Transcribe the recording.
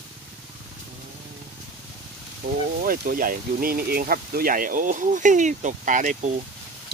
โอ้ยตัวใหญ่อยู่นี่นี่เองครับ ตัวใหญ่โอ้ยตกปลาได้ปู